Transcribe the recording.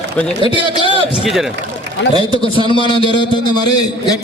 గట్టిగా క్లాప్స్. రైతుకు సన్మానం జరుగుతుంది మరి.